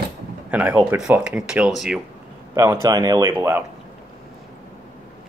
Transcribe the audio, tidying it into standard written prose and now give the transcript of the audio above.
And I hope it fucking kills you. Valentine Ale Label out.